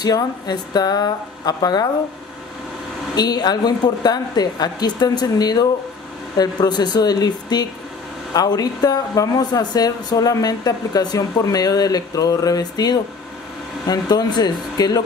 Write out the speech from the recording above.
Está apagado. Y algo importante, aquí está encendido el proceso de lifting. Ahorita vamos a hacer solamente aplicación por medio de electrodo revestido. Entonces, ¿qué es lo